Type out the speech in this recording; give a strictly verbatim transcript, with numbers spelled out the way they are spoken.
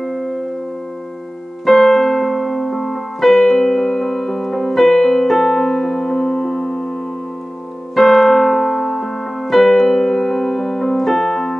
(no speech)